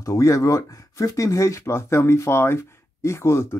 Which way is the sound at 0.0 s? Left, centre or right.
Left.